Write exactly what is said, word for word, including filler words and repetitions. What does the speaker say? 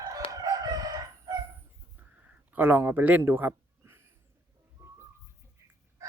ก็ลองเอาไปเล่นดูครับ